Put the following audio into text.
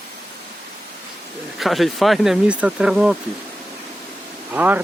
Кажуть, файне місто Тернопіль. Гарне.